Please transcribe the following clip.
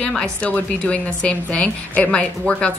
I still would be doing the same thing. My workouts